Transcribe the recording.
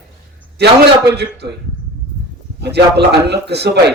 त्यामुळे आपण जिंकतोय. म्हणजे आपलं अन्न कसं पाहिजे?